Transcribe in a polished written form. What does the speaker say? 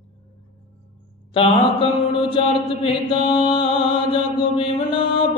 ता का मूढ़ उचारत भेदा, जा को भेव न।